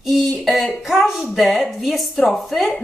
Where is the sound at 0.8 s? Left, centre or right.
Centre.